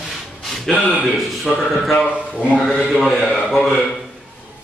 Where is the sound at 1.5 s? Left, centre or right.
Centre.